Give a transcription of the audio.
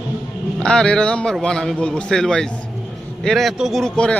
আর এরা number one আমি বলবো সেল ওয়াইজ। এরা এত গরু করে।